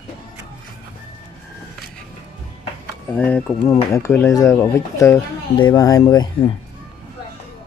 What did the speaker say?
Đây cũng là một cái cưa laser của Victor D320. Ừ.